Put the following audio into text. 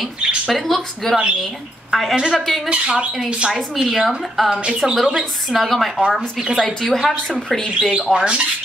But it looks good on me. I ended up getting this top in a size medium. It's a little bit snug on my arms because I do have some pretty big arms.